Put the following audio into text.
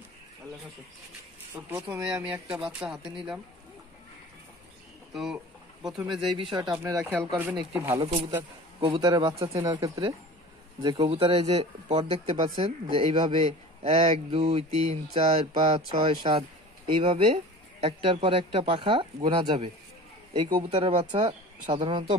তো প্রথমে আমি একটা বাচ্চা হাতে নিলাম। তো প্রথমে যেই বিষয়টা আপনারা খেয়াল করবেন, একটি ভালো কবুতরের বাচ্চা চেনার ক্ষেত্রে, যে কবুতরের যে পর দেখতে পাচ্ছেন যে এইভাবে 1 2 3 4 5 6 7 এইভাবে একটার পর একটা পাখা গোনা যাবে। এই কবুতরের বাচ্চা সাধারণত।